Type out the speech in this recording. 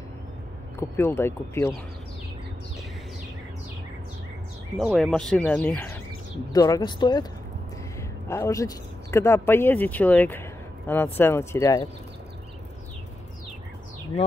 Купил, да и купил. Новые машины, они дорого стоят. А уже когда поездит человек, она цену теряет. Но.